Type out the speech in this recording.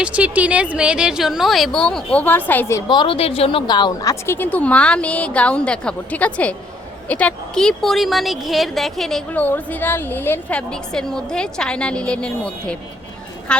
এসেছি টিনেজ মেয়েদের জন্য এবং ওভার সাইজের বড়দের জন্য গাউন। আজকে কিন্তু মা মেয়ে গাউন দেখাবো, ঠিক আছে? এটা কি পরিমাণে ঘের দেখেন, এগুলো অরিজিনাল লিলেন ফ্যাব্রিক্সের মধ্যে, চায়না লিলেনের মধ্যে।